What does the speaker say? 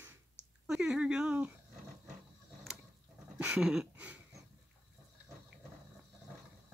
Look at her go.